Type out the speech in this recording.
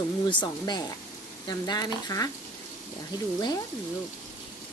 มมูลสองแบบจำได้ไหมคะ เดี๋ยวให้ดูแวบหนึ่งลูก